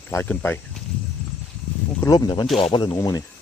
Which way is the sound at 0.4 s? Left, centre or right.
Left.